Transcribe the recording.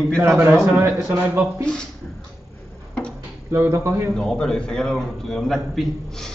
Pero eso no es 2pi. Lo que tú has cogido. No, pero dice que la longitud de onda es pi.